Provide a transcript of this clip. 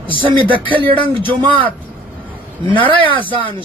زه مې د کلي ړنګ جومات نری اذان.